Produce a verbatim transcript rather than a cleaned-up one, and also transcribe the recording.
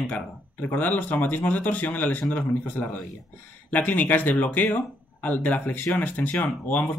En carga. Recordar los traumatismos de torsión en la lesión de los meniscos de la rodilla. La clínica es de bloqueo de la flexión, extensión o ambos.